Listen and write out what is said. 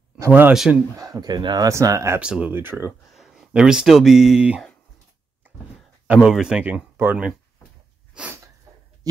Well, I shouldn't... Okay, no, that's not absolutely true. There would still be... I'm overthinking. Pardon me.